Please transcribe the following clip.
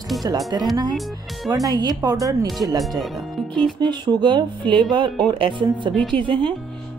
चलाते रहना है, वरना ये पाउडर नीचे लग जाएगा, क्योंकि इसमें शुगर, फ्लेवर और एसेंस सभी चीज़ें हैं।